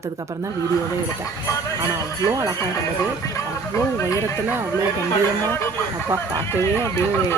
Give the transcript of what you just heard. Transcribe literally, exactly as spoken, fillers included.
அதுக்கப்புறம் தான் வீடியோவே எடுத்தேன். ஆனால் அவ்வளோ அழகாக இருந்தது. அவ்வளோ உயரத்தில் அவ்வளோ கம்பீரமாக அப்பா பார்க்கவே அப்படியே ஒரு.